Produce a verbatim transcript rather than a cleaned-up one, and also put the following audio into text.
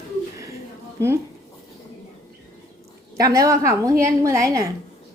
หืม จำได้ว่าเขาเมื่อเฮียนเมื่อไรน่ะ